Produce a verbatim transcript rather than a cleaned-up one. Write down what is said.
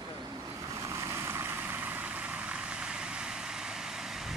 (no speech)